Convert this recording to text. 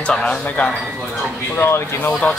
陣啊，呢間好多你見到好多。